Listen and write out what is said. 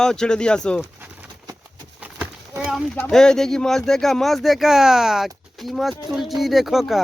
ছেড়ে দিয়ে আসো। এই দেখি মাছ দেখা, মাছ দেখা, কি মাছ তুলছি রে খোকা।